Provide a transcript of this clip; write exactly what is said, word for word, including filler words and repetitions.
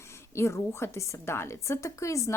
і рухатися далі. Це такий,